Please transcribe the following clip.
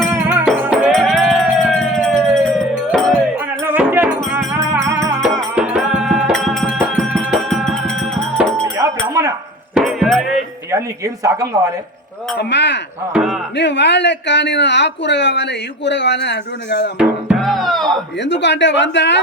అయ్యా బ్రాహ్మణ, అయ్యా నీకేం శాఖం కావాలి? అమ్మా, నీ వాళ్ళే కానీ ఆ కూర కావాలి ఈ కూర కావాలి అంటుండే కాదమ్మా. ఎందుకంటే వంద.